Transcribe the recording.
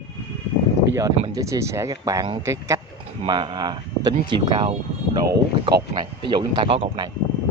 Bây giờ thì mình sẽ chia sẻ các bạn cái cách mà tính chiều cao đổ cái cột này. Ví dụ chúng ta có cột này.